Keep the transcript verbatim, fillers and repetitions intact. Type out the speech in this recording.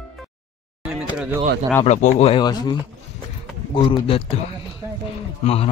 મિત્રો જો અત્યારે આપણે પોગવા આવ્યા છીએ ગુરુદત્ત મહારાજ.